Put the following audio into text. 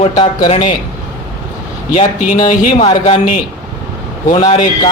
पुरवठा करणे या तीनही मार्गांनी होणारे.